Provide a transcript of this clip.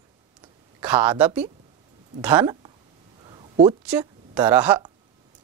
खादपि धन उच्चतरः।